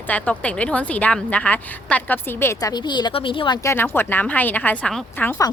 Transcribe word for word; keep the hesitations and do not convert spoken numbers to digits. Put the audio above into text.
จะตกแต่งด้วยโทนสีดำนะคะ ตัดกับสีเบจจ้ะพี่ๆแล้วก็มีที่วางแก้วน้ำขวดน้ำให้นะคะทั้งทั้งฝั่ง